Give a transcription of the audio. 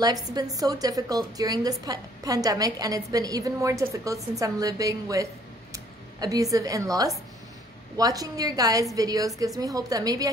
Life's been so difficult during this pandemic, and it's been even more difficult since I'm living with abusive in-laws. Watching your guys' videos gives me hope that maybe I